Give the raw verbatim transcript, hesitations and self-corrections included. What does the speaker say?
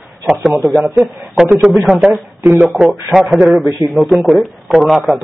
স্বাস্থ্য মন্ত্রক জানাচ্ছে, গত চব্বিশ ঘন্টায় তিন লক্ষ ষাট হাজারেরও বেশি নতুন করে করোনা আক্রান্ত।